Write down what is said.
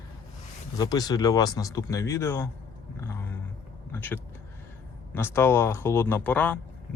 Записую для вас наступне відео. Значить, настала холодна пора.